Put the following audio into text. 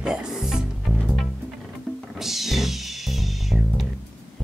This.